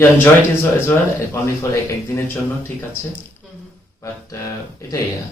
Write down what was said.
Enjoy it as well, only for একদিনের জন্য ঠিক আছে, বাট এটাই।